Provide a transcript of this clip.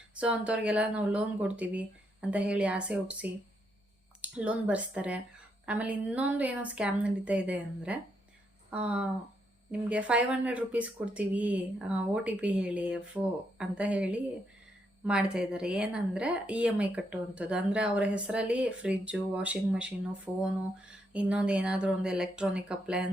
So ಅಂಥವ್ರಿಗೆಲ್ಲ ನಾವು loan ಕೊಡ್ತೀವಿ ಅಂತ ಹೇಳಿ ಆಸೆ ಹುಟ್ಟಿಸಿ ಲೋನ್ ಬರ್ಸ್ತಾರೆ. ಆಮೇಲೆ ಇನ್ನೊಂದು ಏನೋ ಸ್ಕ್ಯಾಮ್ ನಡೀತಾ ಇದೆ ಅಂದರೆ, ನಿಮಗೆ ₹500 ಕೊಡ್ತೀವಿ, OTP ಹೇಳಿ ಅಂತ ಹೇಳಿ ಮಾಡ್ತಾಯಿದ್ದಾರೆ. ಏನಂದರೆ EMI ಕಟ್ಟುವಂಥದ್ದು. ಅಂದರೆ ಅವರ ಹೆಸರಲ್ಲಿ fridge, washing machine, phone, ಇನ್ನೊಂದು ಏನಾದರೂ ಒಂದು ಎಲೆಕ್ಟ್ರಾನಿಕ್ ಅಪ್ಲಯನ್ಸ್.